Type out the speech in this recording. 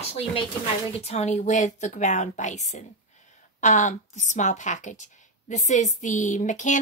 Actually making my rigatoni with the ground bison, the small package. This is the